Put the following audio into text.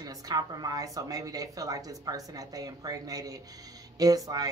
Is compromised, so maybe they feel like this person that they impregnated is